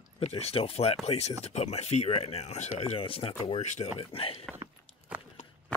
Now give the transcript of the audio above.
But there's still flat places to put my feet right now, so I know it's not the worst of it.